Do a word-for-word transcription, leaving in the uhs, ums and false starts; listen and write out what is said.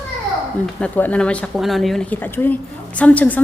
Hmm, natuwa na naman siya kung ano-ano yung nakita. 조용히. 삼 층, 삼.